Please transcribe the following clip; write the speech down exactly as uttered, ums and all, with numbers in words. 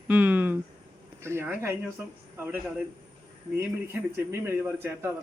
ഉം. അപ്പൊ ഞാൻ കഴിഞ്ഞ ദിവസം അവിടെ കടയിൽ മീൻ പിടിക്കാൻ, ചെമ്മീൻ മേടിക്കാൻ പറഞ്ഞ ചേട്ടാ.